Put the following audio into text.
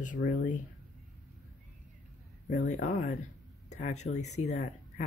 It's really, really odd to actually see that.